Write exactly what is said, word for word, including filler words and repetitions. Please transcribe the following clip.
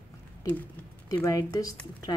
Divide this triangle.